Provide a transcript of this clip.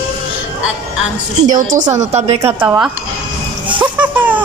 At ang で、お父さんの食べ方は？